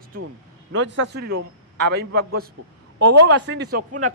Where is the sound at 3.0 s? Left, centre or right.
Right.